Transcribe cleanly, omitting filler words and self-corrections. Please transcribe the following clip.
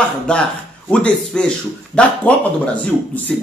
Aguardar o desfecho da Copa do Brasil, do segundo.